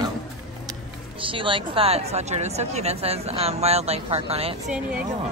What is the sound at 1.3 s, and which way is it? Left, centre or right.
A woman's voice, centre.